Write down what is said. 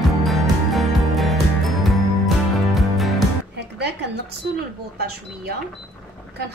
هكذا كنقصوا له البوطه شوية.